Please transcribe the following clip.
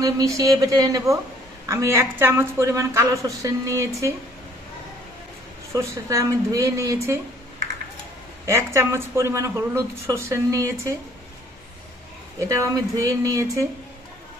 মিশিয়ে বেটে নেব। আমি 1 চামচ পরিমাণ কালো সর্ষে নিয়েছি, সর্ষেটা আমি ধুয়ে নিয়েছি। 1 চামচ পরিমাণ হলুদ সর্ষে নিয়েছি, এটাও আমি ধুয়ে নিয়েছি।